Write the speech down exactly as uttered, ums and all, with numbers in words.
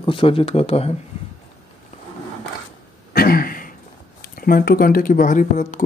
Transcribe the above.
उत्सर्जित करता है। माइटोकॉन्ड्रिया की बाहरी परत को।